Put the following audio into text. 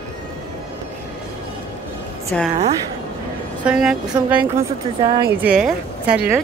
자, 송가인 콘서트장 이제 자리를.